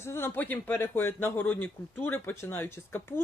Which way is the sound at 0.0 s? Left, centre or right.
Left.